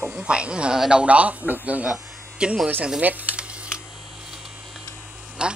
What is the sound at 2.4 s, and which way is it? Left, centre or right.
Speech, centre.